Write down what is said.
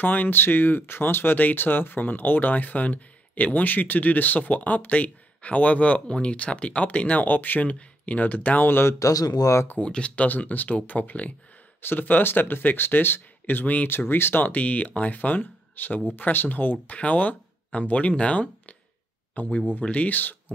Trying to transfer data from an old iPhone, it wants you to do the software update. However, when you tap the update now option, the download doesn't work or just doesn't install properly. So the first step to fix this is we need to restart the iPhone. So we'll press and hold power and volume down, and we will release.